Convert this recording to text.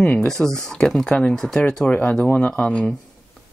This is getting kind of into territory I don't wanna.